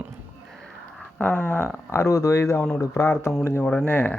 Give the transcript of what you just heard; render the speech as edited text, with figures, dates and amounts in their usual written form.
60 வயது அவனோட பிரார்த்தம் முடிஞ்ச உடனே.